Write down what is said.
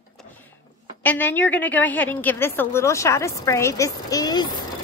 And then you're going to go ahead and give this a little shot of spray. This is